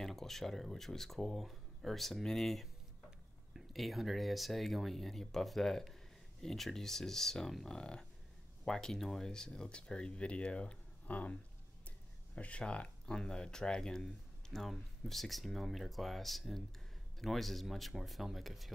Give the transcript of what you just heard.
Mechanical shutter, which was cool. Ursa Mini, 800 ASA going any above that, it introduces some wacky noise. It looks very video. I shot on the Dragon with 16mm glass, and the noise is much more filmic. It feels